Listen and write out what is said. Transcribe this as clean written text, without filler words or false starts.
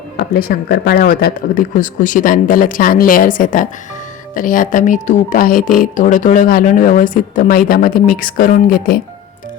आपले शंकरपाळ्या होतात, अगदी खुसखुशीत आणि त्याला छान लेयर्स येतात. तर हे आता मी तूप आहे ते थोडं थोडं घालून व्यवस्थित मैद्यामध्ये मिक्स करून घेते.